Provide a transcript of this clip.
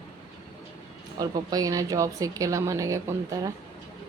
ಅವ್ರ ಪಪ್ಪ ಏನೋ ಜಾಬ್ ಸಿಕ್ಕಿಲ್ಲ, ಮನೆಗೆ ಕುಂತಾರ.